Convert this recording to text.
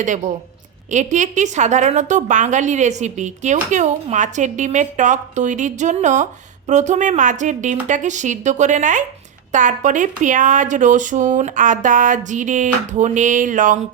দেব। এটি একটি সাধারণত বাঙালি রেসিপি। কেউ কেউ মাছের ডিমের টক তৈরির জন্য প্রথমে মাছের ডিমটাকে সিদ্ধ করে নেয়, তারপরে পেঁয়াজ, রসুন, আদা, জিরে, ধনে, লঙ্কা।